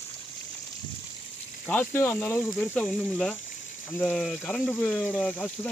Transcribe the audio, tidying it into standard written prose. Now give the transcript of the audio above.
காஸ்ட்டும் அந்த அளவுக்கு பெருசாக ஒன்றும் இல்லை. அந்த கரண்ட்டோட காஸ்ட்டு தான்.